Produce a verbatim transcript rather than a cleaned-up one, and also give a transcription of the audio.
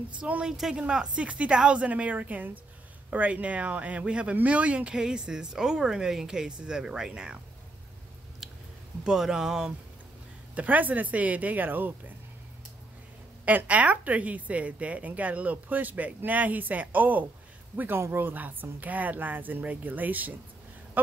It's only taking about sixty thousand Americans right now, and we have a million cases, over a million cases of it right now. But um, the president said they gotta open. And after he said that and got a little pushback, now he's saying, oh, we're gonna roll out some guidelines and regulations.